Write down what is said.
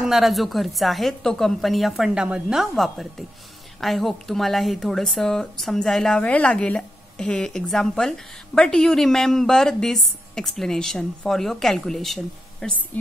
लागणारा जो खर्च आहे तो कंपनी या फंडामधनं वापरते. I hope तुम्हाला हे थोडंसं समजायला वेळ लागेल हे example, but you remember this explanation for your calculation. It's.